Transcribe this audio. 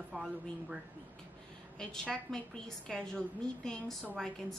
Following work week. I check my pre-scheduled meetings so I can